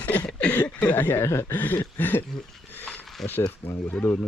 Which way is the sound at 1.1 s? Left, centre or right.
Left.